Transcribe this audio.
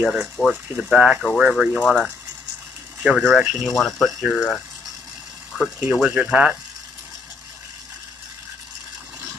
Other, or to the back, or wherever you want to, whichever direction you want to put your crook to your wizard hat.